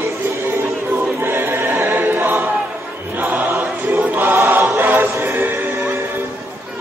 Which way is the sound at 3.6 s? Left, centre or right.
Right.